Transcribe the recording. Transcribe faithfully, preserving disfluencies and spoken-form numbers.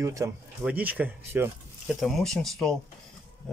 Там водичка, все. Это Мусин стол.